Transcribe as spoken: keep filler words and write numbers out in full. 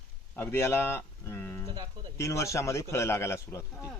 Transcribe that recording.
अगदी याला अं, तीन वर्षामध्ये फळं लागायला सुरुवात होते.